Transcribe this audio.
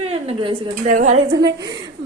রান্না করেছিলাম। দেখো আরেকজনে।